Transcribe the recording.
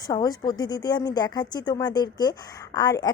সহজ পদ্ধতিতে আমি দেখাচ্ছি তোমাদেরকে। আর।